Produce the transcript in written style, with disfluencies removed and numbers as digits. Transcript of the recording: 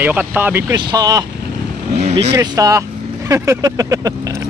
よかった、びっくりした。びっくりした。